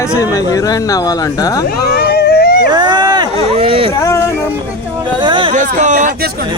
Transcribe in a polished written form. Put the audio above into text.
ఈమె హీరోయిన్ అవ్వాలంట. చేసుకో.